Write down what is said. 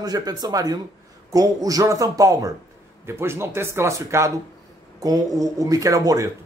No GP de San Marino com o Jonathan Palmer, depois de não ter se classificado com o Michele Alboreto.